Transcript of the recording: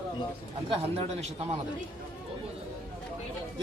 ಅಂದರೆ 12ನೇ ಶತಮಾನದಲ್ಲಿ.